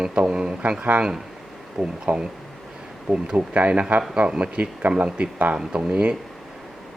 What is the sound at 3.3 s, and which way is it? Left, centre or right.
Speech, right.